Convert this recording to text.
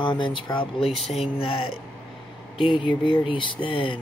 Comments probably saying that, dude, your beard is thin.